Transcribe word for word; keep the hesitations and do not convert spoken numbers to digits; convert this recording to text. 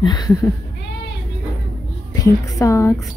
Pink socks.